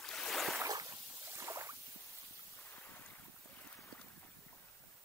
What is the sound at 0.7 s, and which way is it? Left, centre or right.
Boat, right.